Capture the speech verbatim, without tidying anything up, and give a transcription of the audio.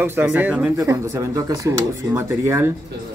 También, Exactamente, cuando se aventó acá su, su material.